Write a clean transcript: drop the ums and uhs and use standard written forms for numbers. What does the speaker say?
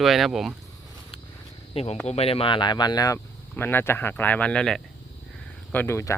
ด้วยนะผม นี่ผมก็ไม่ได้มาหลายวันแล้วครับมันน่าจะหักหลายวันแล้วแหละ ก็ดูจาก